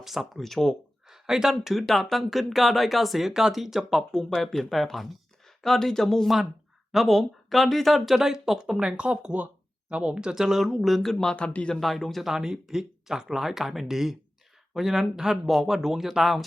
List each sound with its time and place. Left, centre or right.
0.0 s speech: centre
0.3 s speech: centre
1.0 s speech: centre
4.1 s speech: centre
11.1 s speech: centre
11.3 s speech: left
11.7 s speech: centre
12.3 s speech: centre